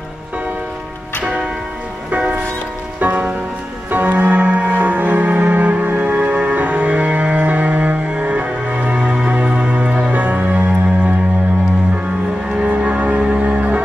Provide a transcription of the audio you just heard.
(no speech)